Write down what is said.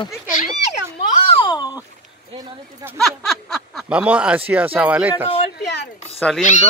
Vamos hacia Zabaleta. Saliendo.